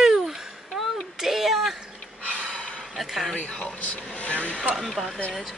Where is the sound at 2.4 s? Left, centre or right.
Centre.